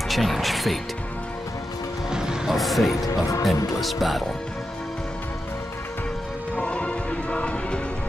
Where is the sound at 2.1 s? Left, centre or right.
Centre.